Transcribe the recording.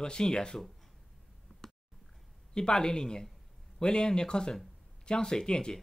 多新元素。1800年，威廉·尼克森将水电解。